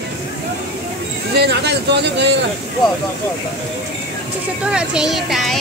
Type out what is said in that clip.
直接拿袋子装就可以了。不好装，不好装。这是多少钱一打？